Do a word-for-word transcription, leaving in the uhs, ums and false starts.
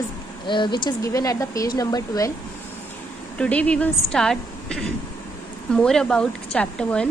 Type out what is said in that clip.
Uh, which is given at the page number twelve. Today we will start more about chapter one.